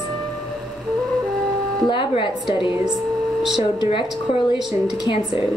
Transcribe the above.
Lab rat studies showed direct correlation to cancers.